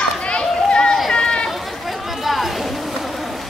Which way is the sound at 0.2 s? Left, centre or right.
Left.